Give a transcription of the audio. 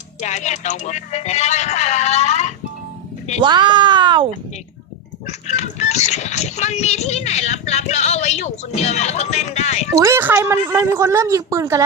ยายจะต้องบอก ว้าว มันมีที่ไหนลับๆ แล้วเอาไว้อยู่คนเดียวไหมแล้วก็เต้นได้ อุ้ยใครมันมีคนเริ่มยิงปืนกันแล้ว